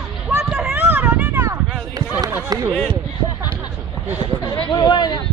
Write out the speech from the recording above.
¡Guantes de oro, nena! Sí, boludo. Muy buena.